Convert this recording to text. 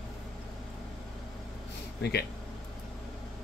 Okay.